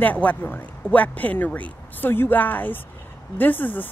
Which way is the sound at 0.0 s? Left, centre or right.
Centre.